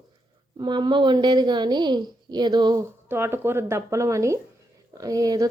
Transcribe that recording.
మా అమ్మ వండేది కానీ ఏదో తోటకూర దప్పలం అని ఏదో.